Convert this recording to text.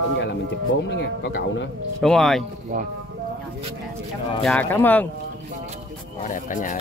Tính ra là mình chụp 4 đó nha, có cậu nữa. Đúng rồi. Rồi. Dạ cảm ơn. Quá đẹp cả nhà.